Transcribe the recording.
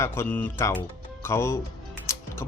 คนเก่าเขา